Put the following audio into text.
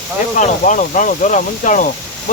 91, 92, 93, 94, 95.